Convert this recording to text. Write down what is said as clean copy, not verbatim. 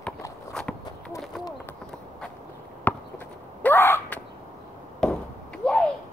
4-4. Yay!